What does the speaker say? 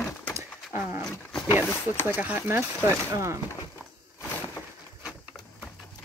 Yeah, this looks like a hot mess, but.